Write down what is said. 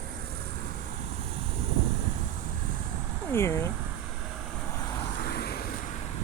Nie.